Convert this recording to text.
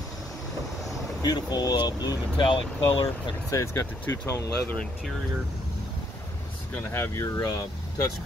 Beautiful blue metallic color. Like I say, it's got the two-tone leather interior. This is going to have your touchscreen.